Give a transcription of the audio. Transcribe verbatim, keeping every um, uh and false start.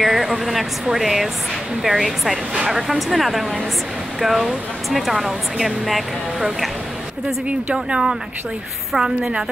Here over the next four days. I'm very excited. If you ever come to the Netherlands, go to McDonald's and get a McKroket. For those of you who don't know, I'm actually from the Netherlands.